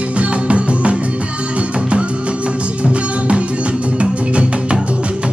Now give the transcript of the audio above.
(no speech)